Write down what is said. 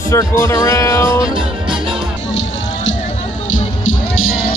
Circling around.